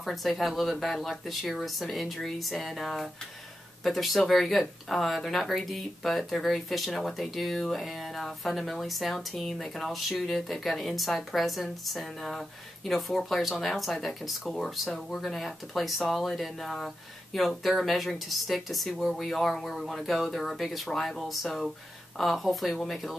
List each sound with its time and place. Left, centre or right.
0.0 s speech: centre